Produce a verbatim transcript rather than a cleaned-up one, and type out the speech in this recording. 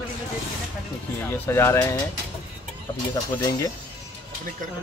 देखिए ये सजा रहे हैं, अभी ये सबको देंगे।